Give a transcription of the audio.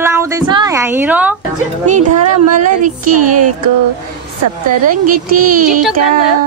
लाउँदैछ यहाँ हिरो। निधारमा लर्किएको सप्तरङ्गी टीका।